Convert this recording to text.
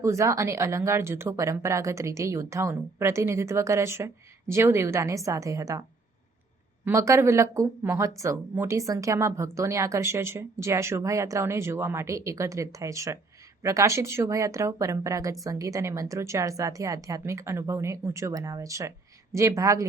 પૂજા અને અલંકાર જૂથો પરંપરાગત રીતે યોદ્ધાઓનું પ્રતિનિધિત્વ કરે છે, જેઓ દેવતાને સાથે હતા. મકરવિલક્કુ મહોત્સવ મોટી સંખ્યામાં ભક્તોને આકર્ષે છે, જે આ શોભાયાત્રાઓને જોવા માટે એકત્રિત થાય છે. પ્રકાશિત શોભાયાત્રાઓ પરંપરાગત સંગીત અને મંત્રોચ્ચાર સાથે આધ્યાત્મિક અનુભવને ઊંચો બનાવે છે, જે ભાગ.